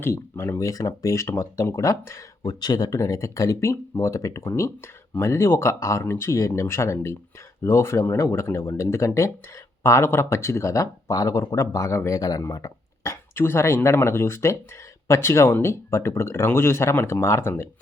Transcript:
మనం వేసిన పేస్ట్ మొత్తం కూడా వచ్చేటట్టు నేనైతే కలిపి మూత పెట్టుకుని మళ్ళీ ఒక 6 నుంచి 7 నిమిషాలండి లో ఫ్లేమ్లోనే ఉడకనివ్వండి. ఎందుకంటే పాలకూర పచ్చిది కదా, పాలకూర కూడా బాగా వేగాలన్నమాట. చూసారా, ఇందాక మనకు చూస్తే పచ్చిగా ఉంది, బట్ ఇప్పుడు రంగు చూసారా మనకి మారుతుంది.